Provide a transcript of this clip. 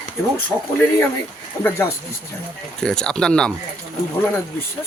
এবং সকলেরই আমরা জাস্টিস চাই। ঠিক আছে, আপনার নাম? আমি ভোলানাথ বিশ্বাস।